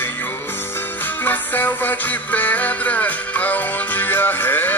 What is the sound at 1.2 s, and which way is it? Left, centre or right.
Music, left.